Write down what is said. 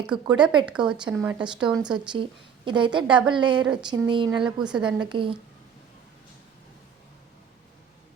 Neck కూడా పెట్టుకోవచ్చు అనమాట. స్టోన్స్ వచ్చి ఇదైతే డబుల్ లేయర్ వచ్చింది ఈ నల్లపూస దండకి.